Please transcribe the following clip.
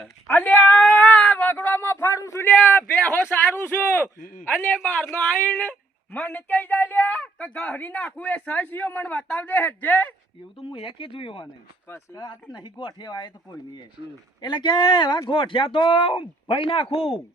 અલ્યા, વગડોમાં ફાડું છું લ્યા, બેહો સારું છું. અને બહારનો આઈને મને કહી જાય લ્યા કે ગહરી નાખું એ સહસીઓ મને બતાવજે હેડજે. એવું તો હું એકે જોયું હોને. આ તો નહીં ગોઠિયા આય તો કોઈ નહીં. એટલે કે એવા ગોઠિયા તો ભાઈ નાખું.